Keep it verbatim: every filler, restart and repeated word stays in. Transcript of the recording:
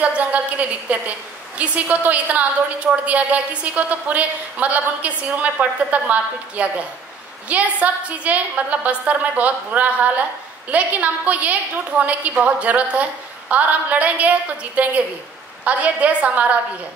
जंगल के लिए लिखते थे। किसी को तो इतना अंदरूनी छोड़ दिया गया, किसी को तो पूरे मतलब उनके सिरों में पड़ते तक मारपीट किया गया। ये सब चीज़ें मतलब बस्तर में बहुत बुरा हाल है, लेकिन हमको एकजुट होने की बहुत ज़रूरत है और हम लड़ेंगे तो जीतेंगे भी, और ये देश हमारा भी है।